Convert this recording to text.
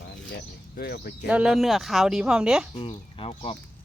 แหละเคยเอาไปแกง แล้วเนื้อขาวดีพร้อมเด้ ขาวกรอบ